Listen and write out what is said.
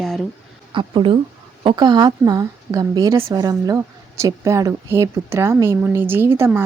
అప్పుడు ఒక ఆత్మ గంభీర స్వరంలో చెప్పాడు, హే పుత్రా, మేము నీ జీవిత.